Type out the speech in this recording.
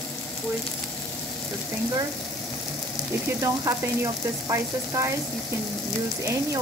With your finger. If you don't have any of the spices, guys, you can use any.